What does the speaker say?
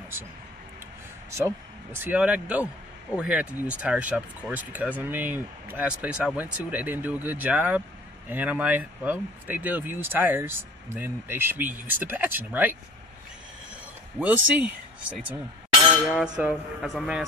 Soon. So let's see how that go. Over here at the used tire shop, of course, because I mean, last place I went to, they didn't do a good job. And I'm like, well, if they deal with used tires, then they should be used to patching them, right? We'll see. Stay tuned. All right, y'all. So as my man